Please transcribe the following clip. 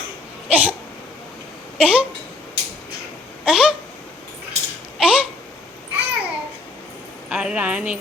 আর Ryan.